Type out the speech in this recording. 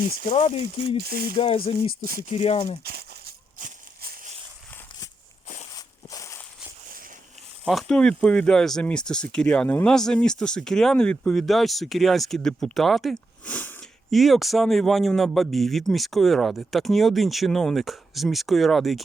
Міськради, який відповідає за місто Сокиряни. А хто відповідає за місто Сокиряни? У нас за місто Сокиряни відповідають сокирянські депутати і Оксана Іванівна Бабій від міської ради. Так ні один чиновник з міської ради, який